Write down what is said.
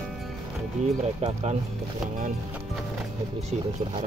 Jadi mereka akan kekurangan nutrisi unsur hara.